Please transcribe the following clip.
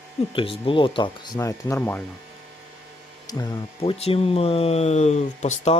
Ну, тобто було так, знаєте, нормально. Потім поставив.